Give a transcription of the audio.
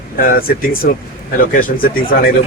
സെറ്റിങ്സും location settings ആണെങ്കിലും.